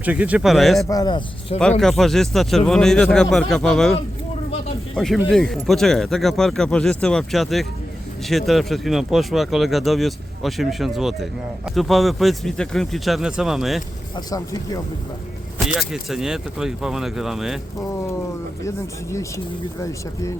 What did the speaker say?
Czy para jest? Nie, para. Parka parzysta, czerwony. Ile taka parka, Paweł? 8 dych. Poczekaj, taka parka parzysta łapciatych. Dzisiaj teraz przed chwilą poszła, kolega dowiózł 80 zł. No. Tu, Paweł, powiedz mi te krymki czarne, co mamy? A samczyki obydwa. I jakiej cenie? To kolegi Pawła nagrywamy. Po 1,30, drugi 25.